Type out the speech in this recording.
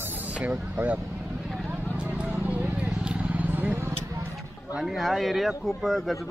हे बघ, खाऊया आपण. आणि हा एरिया खूप गजबज.